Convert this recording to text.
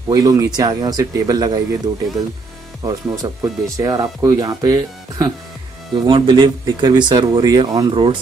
वही लोग नीचे आ गए और सिर्फ टेबल लगाई हुई है, 2 टेबल, और उसमें वो सब कुछ बेच रहे हैं। और आपको यहाँ पे you won't believe liquor भी सर्व हो रही है ऑन रोड।